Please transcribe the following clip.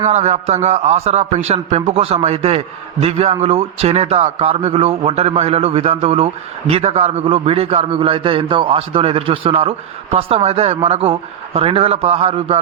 తెలంగాణ వ్యాప్తంగా ఆసరా పెన్షన్ పెంపు కోసం అయితే దివ్యాంగులు, చేనేత కార్మికులు, ఒంటరి మహిళలు, వితంతువులు, గీత కార్మికులు, బీడీ కార్మికులు అయితే ఎంతో ఆశతో ఎదురుచూస్తున్నారు. ప్రస్తుతం అయితే మనకు 2016 రూపాయలు.